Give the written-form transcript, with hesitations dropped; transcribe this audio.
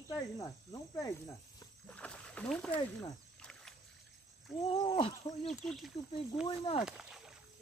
Não perde, Inácio. Não perde, Inácio. Não perde, Inácio. Oh, e o que que tu pegou, Inácio?